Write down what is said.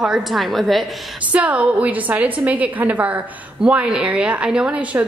Hard time with it. So we decided to make it kind of our wine area. I know when I showed